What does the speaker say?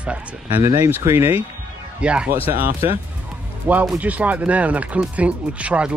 And the name's Queenie. Yeah. What's that after? Well, we just like the name, and I couldn't think, we tried.